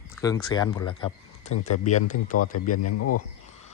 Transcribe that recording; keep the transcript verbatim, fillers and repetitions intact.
เครื่องแสนพุ่นละครับถึงทะเบียนถึงต่อทะเบียนหยังโอ้